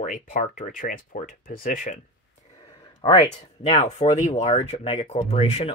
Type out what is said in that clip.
A parked or a transport position. Alright, now for the large megacorporation